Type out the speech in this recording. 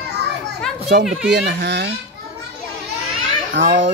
សូមប្រទានអាហារឲ្យ។